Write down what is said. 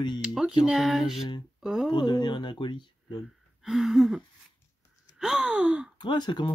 Oh, qui nage. Oh. Pour devenir un aquali. Lol. Ouais, ça commence.